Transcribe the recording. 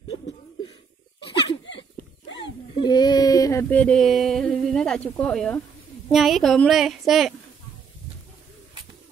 Ye, HP de liline tak cukup ya. Nyai gawe mulih, sik.